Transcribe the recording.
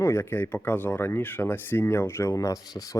Ну, як я і показував раніше, насіння вже у нас.